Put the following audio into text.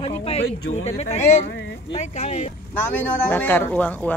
Bakar uang-uang.